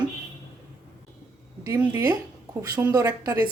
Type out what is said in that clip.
ডিম দিয়ে খুব সুন্দর একটা।